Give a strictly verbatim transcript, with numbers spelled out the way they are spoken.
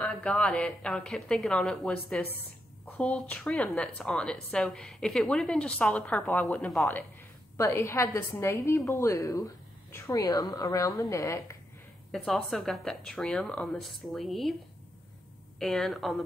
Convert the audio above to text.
I got it, I kept thinking on it, was this cool trim that's on it. So if it would have been just solid purple, I wouldn't have bought it. But it had this navy blue trim around the neck. It's also got that trim on the sleeve and on the